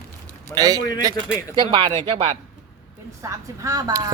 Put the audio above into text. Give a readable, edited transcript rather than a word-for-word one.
เอ้ยจักบาทเนี่ยจักบาท เป็น 35 บาท.